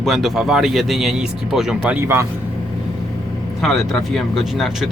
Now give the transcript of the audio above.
Błędów awarii, jedynie niski poziom paliwa. Ale trafiłem w godzinach.